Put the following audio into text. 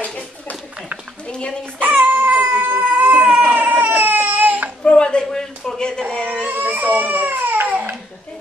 In any mistakes, probably they will forget the letters of the song, but.